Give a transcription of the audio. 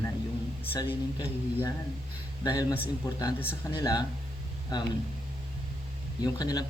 Yung sariling kahihiyan. Dahil mas importante sa kanila yung kanilang